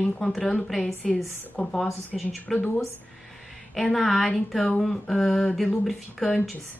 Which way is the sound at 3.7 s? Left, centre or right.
Centre.